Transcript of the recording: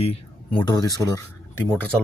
Motor होती solar, ती motor चालू.